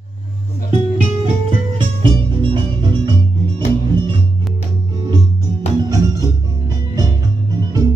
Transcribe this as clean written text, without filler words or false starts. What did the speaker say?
(no speech)